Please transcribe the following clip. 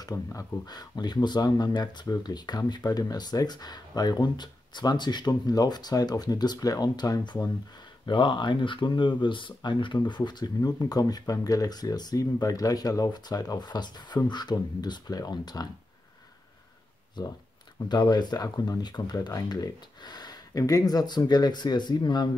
Stunden Akku. Und ich muss sagen, man merkt es wirklich. Kam ich bei dem S6 bei rund 20 Stunden Laufzeit auf eine Display-On-Time von ja, eine Stunde bis eine Stunde 50 Minuten, komme ich beim Galaxy S7 bei gleicher Laufzeit auf fast 5 Stunden Display On-Time. So. Und dabei ist der Akku noch nicht komplett eingelegt. Im Gegensatz zum Galaxy S7 haben